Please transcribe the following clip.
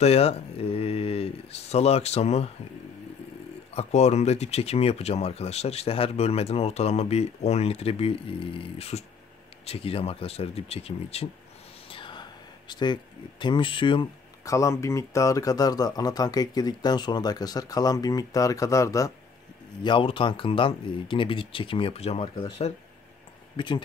Haftaya salı akşamı akvaryumda dip çekimi yapacağım arkadaşlar. İşte her bölmeden ortalama bir 10 litre bir su çekeceğim arkadaşlar dip çekimi için. İşte temiz suyun kalan bir miktarı kadar da ana tanka ekledikten sonra da arkadaşlar kalan bir miktarı kadar da yavru tankından yine bir dip çekimi yapacağım arkadaşlar. Bütün